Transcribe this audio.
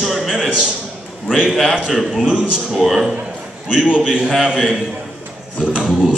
Short minutes, right after Bluescore, we will be having the Cool